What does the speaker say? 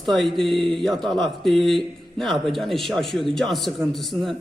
Hastaydı, yatalaktı. Ne yapacağını şaşıyordu. Can sıkıntısından.